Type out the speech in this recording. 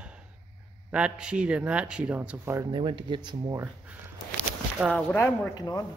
That sheet and that sheet on so far, and they went to get some more. What I'm working on,